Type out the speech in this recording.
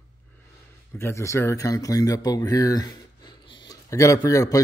We got this area kind of cleaned up over here. I got to figure out a place.